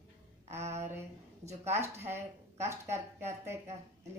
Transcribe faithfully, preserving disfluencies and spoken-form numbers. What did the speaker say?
और जो कष्ट है कष्ट कर करते कर।